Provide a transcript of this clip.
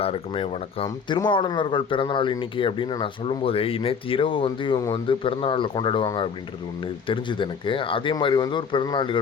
எல்லாருக்குமே வணக்கம். திருமாவளவன் அவர்கள் பிறந்தநாள் இன்னைக்கு அப்படின்னு நான் சொல்லும்போதே நேற்று இரவு வந்து இவங்க வந்து பிறந்தநாளில் கொண்டாடுவாங்க அப்படின்றது ஒன்று தெரிஞ்சுது எனக்கு. அதே மாதிரி வந்து ஒரு பிறந்தநாள்.